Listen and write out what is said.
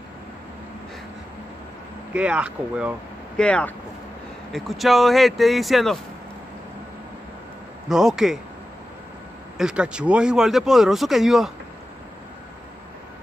Qué asco, weón. Qué asco. He escuchado gente diciendo, no, que el cachimbo es igual de poderoso que Dios.